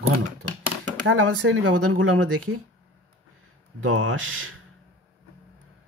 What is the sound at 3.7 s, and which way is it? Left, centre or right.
Speech, right.